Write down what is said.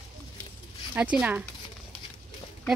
Dab tsi na?